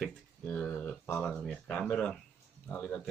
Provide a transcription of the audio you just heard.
Pala nam je kamera, ali da.